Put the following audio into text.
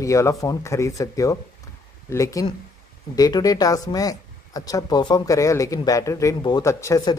ये वाला फ़ोन खरीद सकते हो। लेकिन day to day task में अच्छा परफॉर्म करेगा, लेकिन बैटरी ड्रेन बहुत अच्छे से।